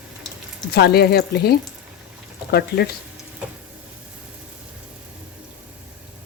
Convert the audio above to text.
झाले आहे आपले हे कटलेट्स.